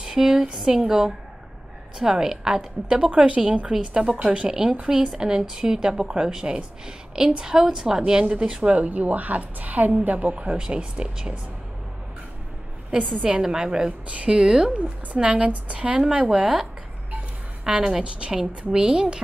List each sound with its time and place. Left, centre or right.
0.0 s a woman's voice: centre
3.1 s a woman's voice: right
4.2 s a woman's voice: right
4.5 s a woman's voice: centre
13.2 s a woman's voice: right
14.0 s a woman's voice: right
14.3 s a woman's voice: centre
15.2 s a woman's voice: right
17.6 s a woman's voice: centre